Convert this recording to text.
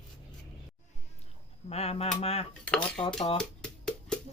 มา มา มา ต่อ ต่อ ต่อ